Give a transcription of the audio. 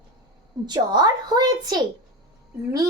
জ্বর হয়েছে।